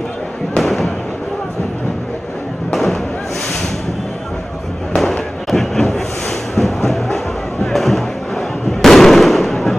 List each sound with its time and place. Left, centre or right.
2.7 s fireworks: centre
4.9 s fireworks: centre
6.5 s music: centre
7.6 s fireworks: centre